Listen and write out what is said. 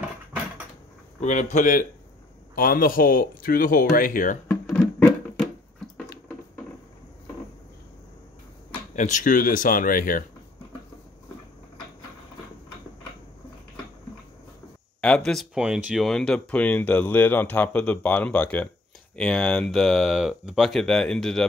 We're going to put it on the hole, through the hole right here, and screw this on right here. At this point, you'll end up putting the lid on top of the bottom bucket, and the bucket that ended up